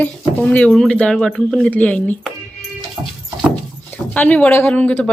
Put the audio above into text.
पाहून घे, एवढी मोठी डाळ वाटून पण घेतली आईनी. आणि मी वड्या घालून घेतो.